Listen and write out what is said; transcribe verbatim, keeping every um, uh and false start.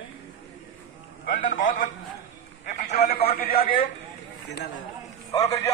Well done, बहुत ये पीछे वाले कवर कीजिए, आगे कवर कीजिए।